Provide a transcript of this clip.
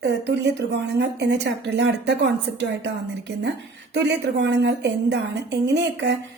തുല്യ ത്രികോണങ്ങൾ എന്ന ചാപ്റ്ററിലെ അടുത്ത കോൺസെപ്റ്റുമായിട്ടാണ് വന്നിരിക്കുന്നത്. തുല്യ ത്രികോണങ്ങൾ എന്താണ്, എങ്ങനെയൊക്കെ